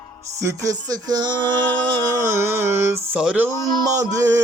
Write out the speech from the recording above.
Sıkı sıkı sarılmadı.